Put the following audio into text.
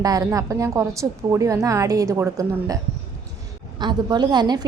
ഉണ്ടായിരുന്നു. അപ്പോൾ ഞാൻ കുറച്ച് ഉപ്പ് കൂടി ഒന്ന് ആഡ് ചെയ്ത് കൊടുക്കുന്നുണ്ട്. അതുപോലെ തന്നെ.